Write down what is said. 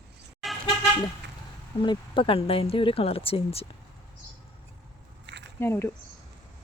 ഇല്ല, നമ്മളിപ്പോൾ കണ്ടതിന്റെ ഒരു കളർ ചേഞ്ച്. ഞാനൊരു